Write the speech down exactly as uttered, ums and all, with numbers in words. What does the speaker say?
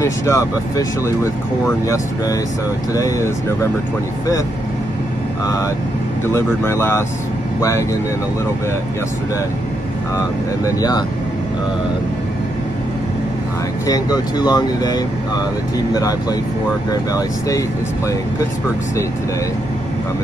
Finished up officially with corn yesterday, so today is November twenty-fifth. Uh, delivered my last wagon in a little bit yesterday. Um, and then yeah, uh, I can't go too long today. Uh, the team that I played for, Grand Valley State, is playing Pittsburg State today. Um,